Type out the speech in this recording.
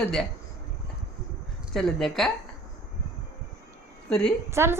द्या, चला द्या का परी. चालू.